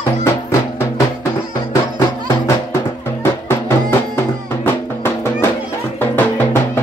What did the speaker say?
(no speech)